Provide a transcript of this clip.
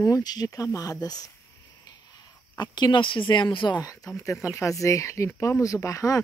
Monte de camadas. Aqui nós fizemos, ó, estamos tentando fazer, limpamos o barranco.